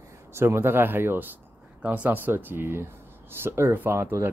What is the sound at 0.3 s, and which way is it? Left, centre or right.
Speech, right.